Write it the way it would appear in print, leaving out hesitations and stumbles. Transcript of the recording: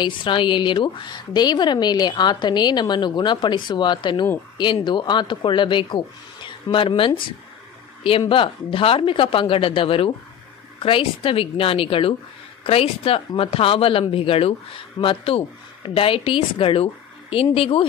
ಇಸ್ರಾಯೇಲ್ಯರು ದೇವರ ಮೇಲೆ ಆತನೇ ನಮ್ಮನ್ನು ಗುಣಪಡಿಸುವಾತನು ಎಂದು ಆತುಕೊಳ್ಳಬೇಕು. ಮರ್ಮನ್ಸ್ ಎಂಬ ಧಾರ್ಮಿಕ ಪಂಗಡದವರು, ಕ್ರೈಸ್ತ ವಿಜ್ಞಾನಿಗಳು, ಕ್ರೈಸ್ತ ಮತಾವಲಂಬಿಗಳು ಮತ್ತು ಡಯಟೀಸ್ಗಳು ಇಂದಿಗೂ.